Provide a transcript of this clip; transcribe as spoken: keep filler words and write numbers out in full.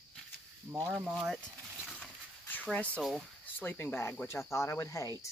Marmot Trestle sleeping bag, which I thought I would hate.